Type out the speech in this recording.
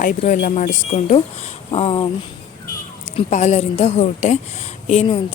Eyebrow ಎಲ್ಲ ಮಾಡಿಸ್ಕೊಂಡು ಪಾರ್ಲರಿಂದ ಹೊರಟೆ. ಏನು ಅಂತ.